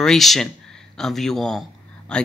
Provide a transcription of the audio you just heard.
Of you all. I